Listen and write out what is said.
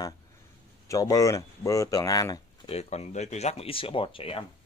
Cho bơ này, bơ Tường An này. Thì còn đây tôi rắc một ít sữa bột trẻ em.